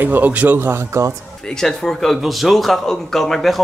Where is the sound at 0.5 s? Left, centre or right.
Right.